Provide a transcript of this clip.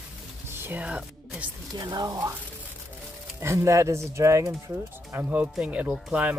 Here is the yellow. And that is a dragon fruit. I'm hoping it will climb.